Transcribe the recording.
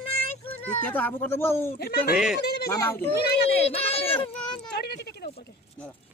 ଟିକେ ତ ହାବୁ କରିଦେବୁ ଆଉ ଟିକେ। ମାମା ହଉଛି। ଚଢ଼ିଟା ଟିକେ ଟେକି ଦେ ଉପରକେ। ଧର।